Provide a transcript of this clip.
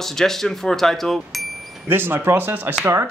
Suggestion for a title. This is my process. I start.